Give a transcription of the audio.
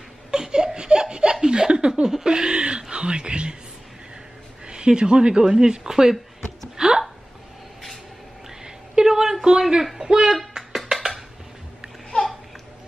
Oh my goodness. You don't want to go in his crib. Huh? You don't want to go in your crib.